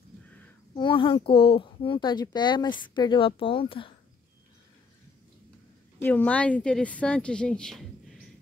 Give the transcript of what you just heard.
Um arrancou, um tá de pé, mas perdeu a ponta. E o mais interessante, gente,